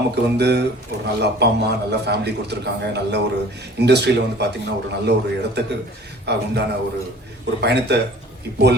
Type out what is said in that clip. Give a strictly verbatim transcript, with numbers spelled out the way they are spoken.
நமக்கு வந்து ஒரு நல்ல அப்பா அம்மா, நல்ல ஃபேமிலி கொடுத்துருக்காங்க. நல்ல ஒரு இண்டஸ்ட்ரியில் வந்து பார்த்தீங்கன்னா ஒரு நல்ல ஒரு இடத்துக்கு அஹ், உண்டான ஒரு ஒரு பயணத்தை இப்போ.